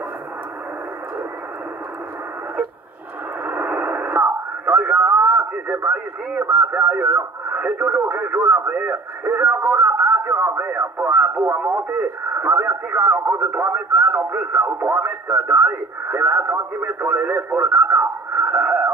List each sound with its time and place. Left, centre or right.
3.4 s a sound: right
4.0 s radio: right
6.5 s speech: right
9.7 s a sound: right
10.3 s speech: right
17.1 s radio: right